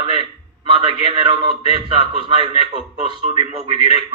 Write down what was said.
Mada generalno deca ako znaju nekog ko sudi mogu i direktno.